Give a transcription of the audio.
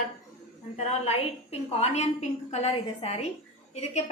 ಒಂಥರ light pink, onion pink colour ಇದೆ ಸ್ಯಾರಿ. ಇದಕ್ಕೆ.